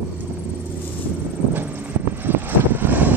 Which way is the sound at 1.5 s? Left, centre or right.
Right.